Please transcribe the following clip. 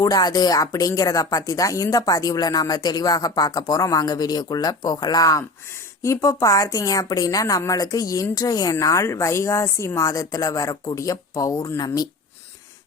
கூடாது அப்படிங்கிறத பற்றி தான் இந்த பதிவில் நாம் தெளிவாக பார்க்க போகிறோம். வாங்க வீடியோக்குள்ளே போகலாம். இப்போ பார்த்தீங்க அப்படின்னா நம்மளுக்கு இன்றைய நாள் வைகாசி மாதத்தில் வரக்கூடிய பௌர்ணமி.